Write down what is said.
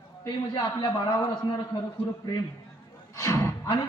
ते म्हणजे आपल्या बाळावर असणारं खरं खुरं प्रेम. आणि.